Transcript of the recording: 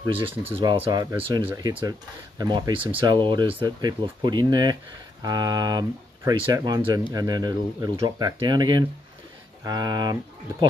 Resistance as well. So as soon as it hits it, there might be some sell orders that people have put in there, preset ones, and then it'll drop back down again. The